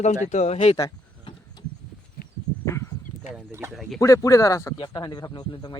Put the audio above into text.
जाऊन तिथं हे येत आहे. पुढे पुढे जरा असं. एकटा सांगते उचलून तर.